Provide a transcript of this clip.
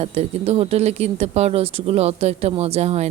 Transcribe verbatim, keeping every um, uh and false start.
হাতের, কিন্তু হোটেলে কিনতে পাওয়া রোস্টগুলো অত একটা মজা হয়।